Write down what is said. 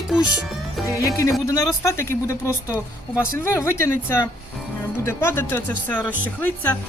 Кущ, який не буде наростати, який буде просто у вас він витягнеться, буде падати, це все розчехлиться.